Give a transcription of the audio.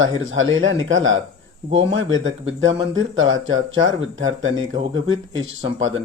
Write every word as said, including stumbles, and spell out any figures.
जाहीर झालेल्या निकालात गोमय वेदक विद्यामंदिर तळाच्या चार विद्यार्थ्यांनी घवघवीत यश संपादन.